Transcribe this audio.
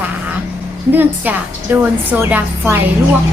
เนื่องจากโดนโซดาไฟลวก